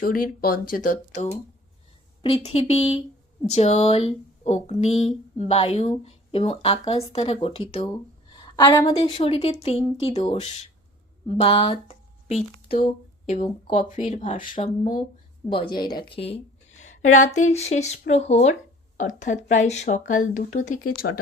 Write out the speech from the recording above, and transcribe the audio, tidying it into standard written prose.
শরীর পঞ্চতত্ত্ব, পৃথিবী, জল, অগ্নি, বায়ু এবং আকাশ দ্বারা গঠিত। আর আমাদের শরীরে তিনটি দোষ, বাত, পিত্ত এবং কফের ভারসাম্য বজায় রাখে। রাতের শেষ প্রহর অর্থাৎ প্রায় সকাল 2টো থেকে 6টা।